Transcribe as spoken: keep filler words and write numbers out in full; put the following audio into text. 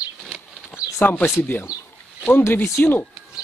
Сам по себе. Он древесину.